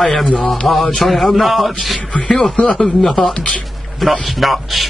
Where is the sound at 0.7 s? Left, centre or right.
Centre.